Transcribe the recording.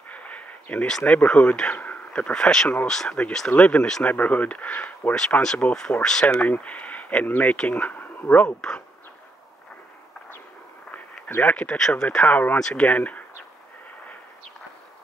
In this neighborhood, the professionals that used to live in this neighborhood were responsible for selling and making rope. And the architecture of the tower, once again.